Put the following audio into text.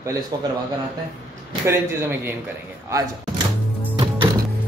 पहले इसको करवा कर आते हैं, फिर इन चीज़ों में गेम करेंगे। आ जाओ।